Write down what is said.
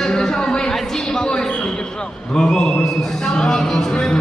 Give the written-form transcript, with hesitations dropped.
Одержал боец с синим поясом. 2 балла бойцу с красным.